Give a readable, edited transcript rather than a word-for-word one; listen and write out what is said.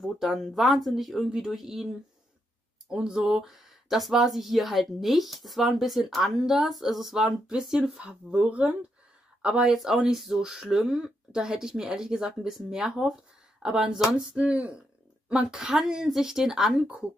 Wurde dann wahnsinnig irgendwie durch ihn und so. Das war sie hier halt nicht. Das war ein bisschen anders. Also es war ein bisschen verwirrend, aber jetzt auch nicht so schlimm. Da hätte ich mir ehrlich gesagt ein bisschen mehr erhofft. Aber ansonsten, man kann sich den angucken.